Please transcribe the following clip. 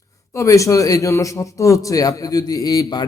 তবে এই জন্য সত্য হচ্ছে আপনি যদি এই বাড়ি